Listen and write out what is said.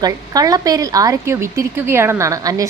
കള്ളപ്പേരിൽ ആരൊക്കെയോ വിറ്റിരിക്കുകയാണെന്നാണ് അന്വേഷണം.